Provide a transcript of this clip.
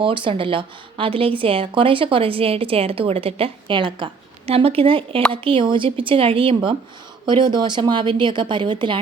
Oats ഉണ്ടല്ലോ, അതിലേക്ക് കുറേശ്ശെ കുറേശ്ശെയായിട്ട് ചേർത്ത് കൊടുത്തിട്ട് ഇളക്കാം. നമുക്കിത് ഇളക്കി യോജിപ്പിച്ച് കഴിയുമ്പം ഒരു ദോശമാവിന്റെയൊക്കെ പരുവത്തിലാണ്.